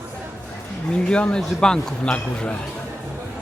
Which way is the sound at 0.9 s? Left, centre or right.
Centre.